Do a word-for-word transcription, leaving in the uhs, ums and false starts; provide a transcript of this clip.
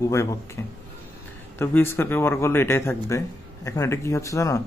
উভয় পক্ষে। তো ভি স্কোয়ারকে বর্গ করলে এটাই থাকবে। এখন এটা কি হচ্ছে জানো?